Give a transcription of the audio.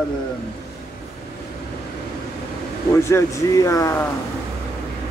Hoje é dia.